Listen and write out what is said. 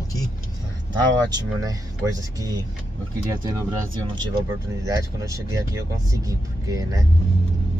Aqui. Tá ótimo, né? Coisas que eu queria ter no Brasil, não tive a oportunidade. Quando eu cheguei aqui eu consegui, porque, né?